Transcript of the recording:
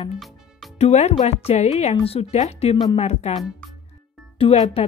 2 ruas jahe yang sudah dimemarkan, 2